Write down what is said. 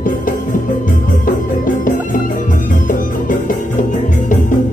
(no speech)